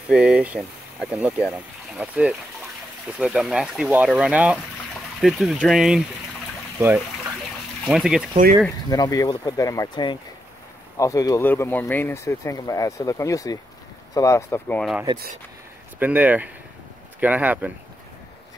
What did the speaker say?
Fish, and I can look at them. That's it. Just let that nasty water run out, did through the drain. But once it gets clear, then I'll be able to put that in my tank. Also do a little bit more maintenance to the tank. I'm gonna add silicone. You'll see, it's a lot of stuff going on. It's been there. It's gonna happen.